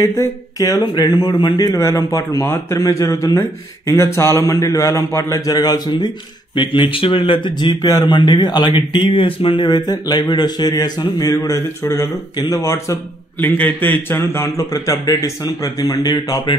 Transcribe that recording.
అయితే కేవలం 2-3 మండీలు వేలంపాట్లు మాత్రమే జరుగుతున్నాయి. ఇంకా చాలా మండీలు వేలంపాట్లు అయితే జరగాల్సి ఉంది. మీకు నెక్స్ట్ వీడియోలో అయితే జీపీఆర్ మండివి అలాగే టీవీఎస్ మండివి అయితే live video share చేస్తాను, మీరు కూడా అయితే చూడగలరు. కింద వాట్సాప్ లింక్ అయితే ఇచ్చాను, దాంట్లో ప్రతి అప్డేట్ ఇస్తాను, ప్రతి మండి టాప్ రేట్.